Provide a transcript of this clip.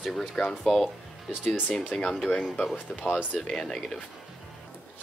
Earth ground fault, just do the same thing I'm doing, but with the positive and negative.